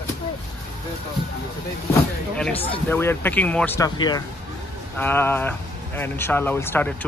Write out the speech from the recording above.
And we are packing more stuff here, and inshallah we'll start at 2.